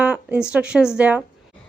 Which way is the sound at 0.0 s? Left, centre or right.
Centre.